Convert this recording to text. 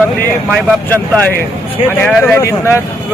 मायबाप जनता आहे आणि या रॅलीतनं.